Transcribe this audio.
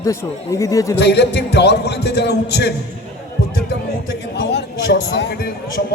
উদ্দেশ্য এগিয়ে দিয়েছিল। ইলেকট্রিক টাওয়ারগুলিতে যারা উঠছেন, প্রত্যেকটা মুহূর্তে কিন্তু শর্ট সার্কিটের সম্ভাবনা।